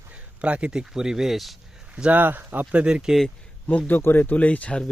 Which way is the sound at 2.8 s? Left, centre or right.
Centre.